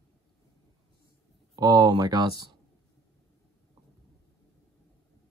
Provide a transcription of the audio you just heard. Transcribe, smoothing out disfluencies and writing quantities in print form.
Oh my god.